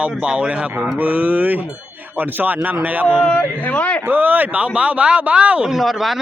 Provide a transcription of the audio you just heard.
เบาๆ นะครับผม เว้ย อ่อนซ้อนนำนะครับผม เฮ้ย เบาเบาเบาเบา ลุงหลอดหวาน